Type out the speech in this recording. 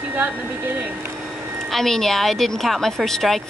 You got in the beginning. I mean, yeah, I didn't count my first strike.